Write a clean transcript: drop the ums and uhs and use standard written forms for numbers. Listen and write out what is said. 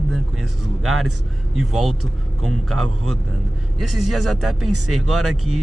Conheço os lugares e volto com o carro rodando. E esses dias eu até pensei, agora que